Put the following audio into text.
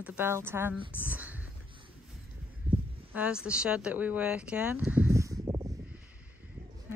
The bell tents. There's the shed that we work in.